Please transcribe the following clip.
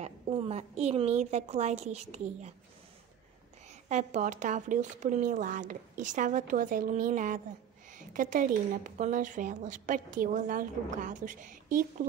Uma ermida que lá existia. A porta abriu-se por milagre e estava toda iluminada. Catarina pegou nas velas, partiu-as aos bocados e colocou.